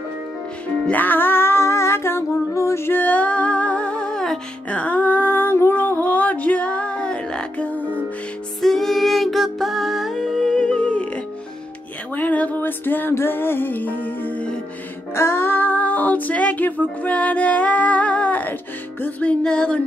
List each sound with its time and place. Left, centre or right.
0.9 s a sound: left; by 4.4 s centre
4.6 s music: left
8.5 s music: centre
12.2 s a sound: left
13.1 s music: left
15.1 s music: left; by 19.8 s centre